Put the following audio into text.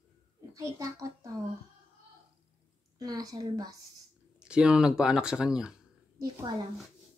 Nakita ko to. Nasa labas. Sino nagpaanak sa kanya? Di ko alam.